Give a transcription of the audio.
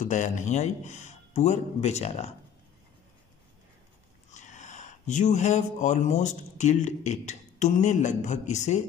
तो दया नहीं आई। पुअर बेचारा। You have almost killed it, तुमने लगभग इसे